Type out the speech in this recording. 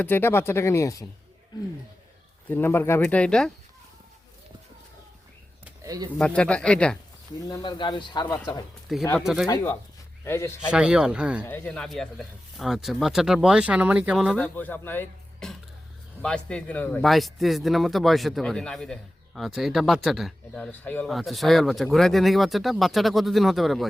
হচ্ছে এটা, বাচ্চাটাকে নিয়ে আসেন। 3 নম্বর গাভীটা এটা। এই যে বাচ্চাটা এটা। 3 নম্বর গাভীর ষাঁড় বাচ্চা ভাই। দেখি বাচ্চাটাকে। শাহিওয়াল। এই যে শাহিওয়াল, হ্যাঁ। এই যে নাভি আছে দেখেন। আচ্ছা, বাচ্চাটার বয়স আনুমানিক কেমন হবে? বয়স আপনার এই 22-23 দিন হবে ভাই। 22-23 দিনের মতো বয়স হতে পারে। এই যে নাভি দেখেন। আচ্ছা, এটা বাচ্চাটা। এটা হলো শাহিওয়াল বাচ্চা। আচ্ছা, শাহিওয়াল বাচ্চা। ঘুরাই দিয়ে দেখি বাচ্চাটা। বাচ্চাটা কতদিন হতে পারে বয়স?